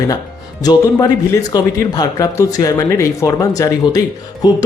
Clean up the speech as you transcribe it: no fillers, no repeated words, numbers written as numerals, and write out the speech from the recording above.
না। যতনবাড়ি ভিলেজ কমিটির ভারপ্রাপ্ত চেয়ারম্যানের এই ফরমান জারি হতেই ক্ষুব্ধ।